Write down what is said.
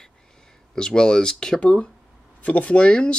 As well as Kipper for the Flames.